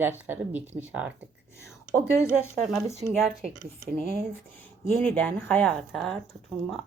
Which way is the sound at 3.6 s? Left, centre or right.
Right.